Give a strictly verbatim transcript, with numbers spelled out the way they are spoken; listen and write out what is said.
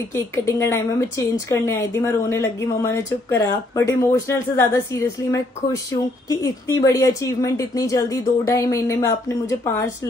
Cake cutting का time है, मैं चेंज करने आई थी, मैं रोने लगी, मम्मा ने चुप करा। बट इमोशनल से ज्यादा सीरियसली मैं खुश हूँ कि इतनी बड़ी अचीवमेंट इतनी जल्दी दो ढाई महीने में आपने मुझे पांच।